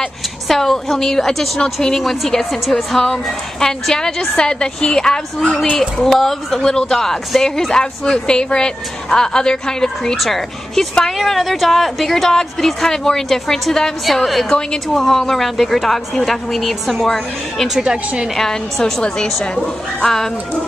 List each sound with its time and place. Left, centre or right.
0.5 s a woman's voice: centre
10.1 s speech: centre
14.5 s a woman's voice: centre
17.6 s a woman's voice: centre
18.3 s a woman's voice: centre